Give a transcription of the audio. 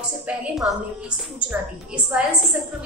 से पहले मामले की सूचना दी। इस वायरस से संक्रमित।